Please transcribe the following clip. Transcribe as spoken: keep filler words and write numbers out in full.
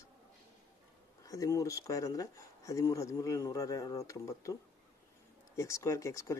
ಹದಿಮೂರು ಸ್ಕ್ವೇರ್ ಅಂದ್ರೆ ಹದಿಮೂರು ಹದಿಮೂರಲ್ಲಿ ನೂರ ಅರವತ್ತೊಂಬತ್ತು. X square X square.